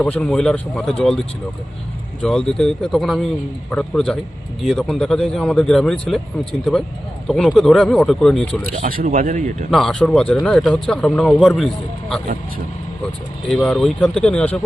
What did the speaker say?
আশেপাশের মহিলারা সব মাথায় জল দিচ্ছিল ওকে। জল দিতে দিতে তখন আমি হঠাৎ করে যাই, গিয়ে তখন দেখা যায় যে আমাদের গ্রামেরই ছেলে, আমি চিনতে পাই। তখন ওকে ধরে আমি অটো করে নিয়ে চলে এসেছি। আশারু বাজারেই এটা? না, আসর বাজারে না, এটা হচ্ছে আরামডাঙ্গা ওভারব্রিজে আগে। আচ্ছা। হচ্ছে এবার ওইখান থেকে নিয়ে আসার পর।